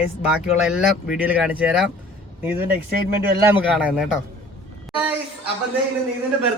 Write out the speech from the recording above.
ബാക്കിയുള്ള എല്ലാം വീഡിയോയിൽ കാണിച്ചു തരാം. നീതുവിന്റെ എക്സൈറ്റ്മെന്റും എല്ലാം നമുക്ക് കാണാം കേട്ടോ. അപ്പൊ ദേ ഇന്ന് നീതുവിന്റെ.